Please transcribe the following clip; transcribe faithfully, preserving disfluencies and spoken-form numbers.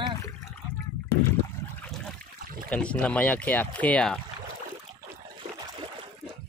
Ikan namanya kea-kea.